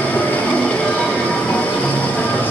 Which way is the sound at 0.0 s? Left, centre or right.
Left.